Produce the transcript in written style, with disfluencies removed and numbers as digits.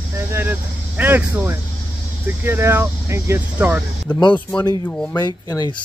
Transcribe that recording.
And that is excellent to get out and get started. The most money you will make in a